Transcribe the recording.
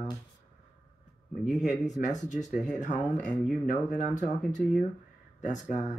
When you hear these messages that hit home and you know that I'm talking to you, that's God.